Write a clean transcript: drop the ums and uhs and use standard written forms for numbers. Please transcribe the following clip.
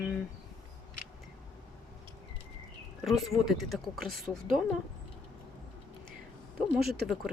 розводити таку красу вдома, то можете використовувати.